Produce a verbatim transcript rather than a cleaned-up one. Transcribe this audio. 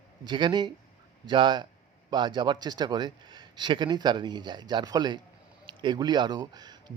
যেখানেই যা বা যাবার চেষ্টা করে সেখানেই তারা নিয়ে যায়, যার ফলে এগুলি আরও।